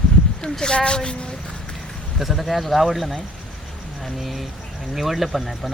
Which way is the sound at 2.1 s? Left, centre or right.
Centre.